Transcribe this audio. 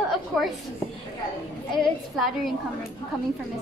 Of course, it's flattering coming from Miss.